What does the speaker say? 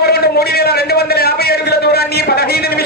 3250 అడుగుల దూరాన్ని 15 నిమిషాలు.